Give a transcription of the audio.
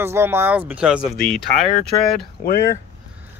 Low miles because of the tire tread wear.